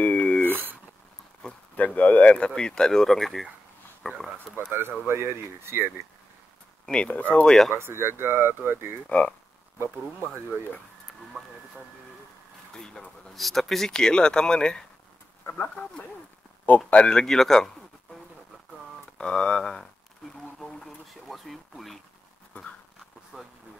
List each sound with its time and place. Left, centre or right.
0.0 s a sound: left
0.5 s a sound: right
1.8 s speech: left
2.3 s speech: centre
4.0 s a sound: left
4.6 s speech: right
6.9 s speech: left
7.4 s speech: centre
7.7 s speech: right
11.4 s speech: centre
12.7 s speech: centre
15.4 s speech: left
17.0 s speech: centre
19.1 s speech: centre